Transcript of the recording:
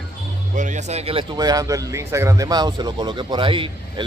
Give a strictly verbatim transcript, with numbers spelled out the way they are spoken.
Bueno, ya saben que le estuve dejando el Instagram de Mau, se lo coloqué por ahí. El